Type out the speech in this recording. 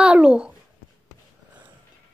Alo.